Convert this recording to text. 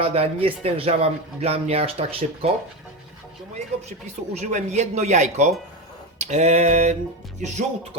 Nie stężała dla mnie aż tak szybko. Do mojego przepisu użyłem jedno jajko, żółtko.